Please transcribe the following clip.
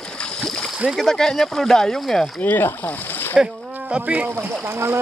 Ini kita kayaknya perlu dayung ya? Iya. Tapi